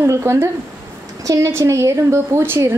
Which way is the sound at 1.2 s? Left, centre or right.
Right.